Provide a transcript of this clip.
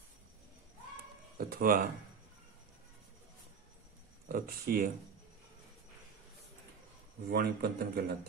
अथवा अक्षीय वाणी पतन कहलाती।